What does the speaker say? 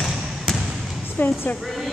Spencer.